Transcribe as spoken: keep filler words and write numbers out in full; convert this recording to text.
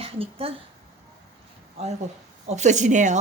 하니까 아이고, 없어지네요.